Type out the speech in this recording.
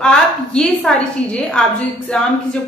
आप ये सारी चीजें, आप जो एग्जाम की जो